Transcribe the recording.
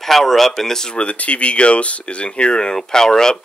power up, and this is where the TV goes, is in here, and it'll power up.